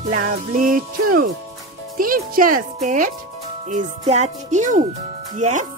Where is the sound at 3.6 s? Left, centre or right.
Right.